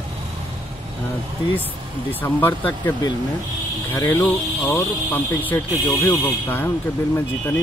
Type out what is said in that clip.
30 दिसंबर तक के बिल में घरेलू और पंपिंग सेट के जो भी उपभोक्ता हैं उनके बिल में जितनी